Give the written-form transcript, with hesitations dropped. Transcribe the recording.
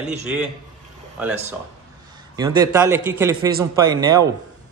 LG, olha só. E um detalhe aqui que ele fez um painel.